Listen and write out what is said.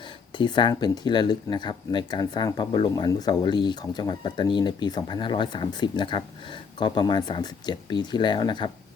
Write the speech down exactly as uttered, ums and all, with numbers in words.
ที่สร้างเป็นที่ระลึกนะครับ ในการสร้างพระบรมอนุสาวรีย์ของจังหวัดปัตตานีในปี สองพันห้าร้อยสามสิบ นะครับ ก็ประมาณ สามสิบเจ็ด ปีที่แล้วนะครับ